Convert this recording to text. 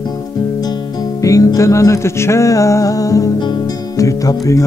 Inte unna neutte ciæa, tutta piña.